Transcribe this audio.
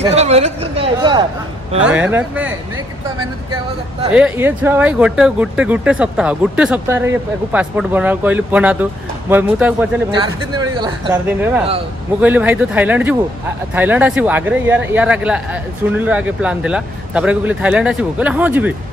मेहनत करके आया क्या? मेहनत। मैं कितना मेहनत किया हुआ सकता। ଏ ଛୁଆ ଭାଇ ଗୋଟେ ସପ୍ତାହରେ ଇଏ ପାସପୋର୍ଟ ବନା କହିଲି, ବନା ତୁ। ମୁଁ ତାକୁ ପଚାରିଲି ଭାଇ। 4 दिन में मिଳିଗଲା। 4 ଦିନରେ ନା। ମୁଁ କହିଲି, ଭାଇ, ତୁ ଥାଇଲାଣ୍ଡ ଯିବୁ, ଥାଇଲାଣ୍ଡ ଆସିବୁ? ଆଗରେ ୟାର ଆଗଲା ସୁନୀଲର ଆଗେ ପ୍ଲାନ୍ ଥିଲା। ତାପରେ କହିଲି, ଥାଇଲାଣ୍ଡ ଆସିବୁ? କହିଲେ, ହଁ ଯିବି।